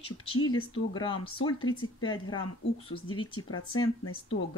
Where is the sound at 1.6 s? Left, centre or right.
Left.